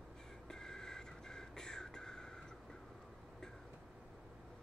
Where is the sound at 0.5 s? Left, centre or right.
Centre.